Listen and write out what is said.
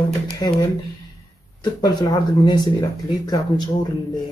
وانت بتحاول تقبل في العرض المناسب لك اللي يطلع من شعور.